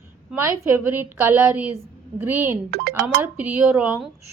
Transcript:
My favourite colour is green. আমার প্রিয় রং।